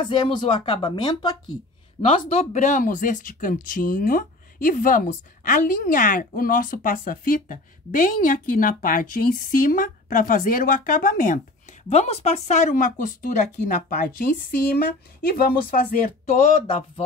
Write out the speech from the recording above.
Fazemos o acabamento aqui. Nós dobramos este cantinho e vamos alinhar o nosso passa-fita bem aqui na parte em cima para fazer o acabamento. Vamos passar uma costura aqui na parte em cima e vamos fazer toda a volta.